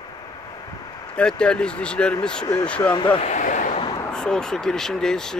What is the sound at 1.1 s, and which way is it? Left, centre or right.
Speech, centre.